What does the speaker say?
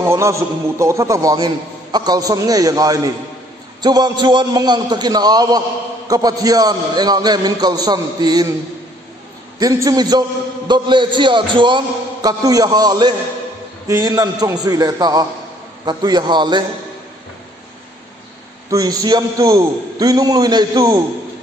Hona zuk hmuh tawh tlat avangin a kalsan ngei a ngai a ni. Chuvang chuan mangang takin a au a, Ka Pathian, engah nge min kalsan? tiin. Tin, chumi dawt leh chiahah chuan, Ka tui a hal e, tiin an tawng zui leh ta a. Ka tui a hal e. Tui siamtu, tui nunglui neitu.